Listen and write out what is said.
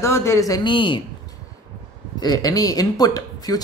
There is any input, future.